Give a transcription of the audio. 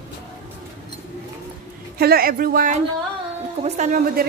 Hello everyone. Hello. Kumusta naman mo diri?